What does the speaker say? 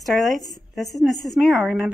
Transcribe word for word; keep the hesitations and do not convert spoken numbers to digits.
Starlights, this is Missus Merrill. Remember?